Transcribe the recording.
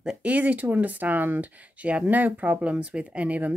They're easy to understand. She had no problems with any of them.